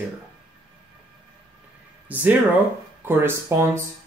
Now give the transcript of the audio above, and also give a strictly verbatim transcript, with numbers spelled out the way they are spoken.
Zero corresponds